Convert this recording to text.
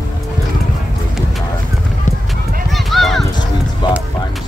There we go. Take your time. Find your sweet spot. Find your